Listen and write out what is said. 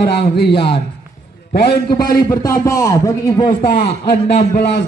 Orang Rian. Poin kembali bertambah bagi Ivosta 16.